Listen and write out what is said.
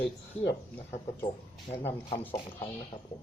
เคลือบนะครับ กระจกแนะนำทำ2ครั้งนะครับผม